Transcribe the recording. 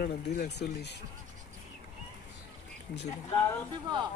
2,40,000।